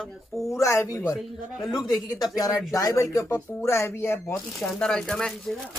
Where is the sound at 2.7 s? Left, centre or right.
Left.